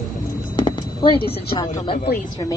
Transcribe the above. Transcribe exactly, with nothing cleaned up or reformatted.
Ladies and gentlemen, please remain.